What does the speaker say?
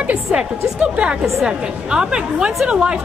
A second. Just go back a second. I'm a once in a lifetime.